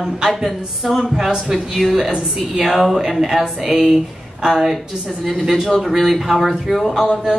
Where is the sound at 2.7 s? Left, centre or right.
Centre.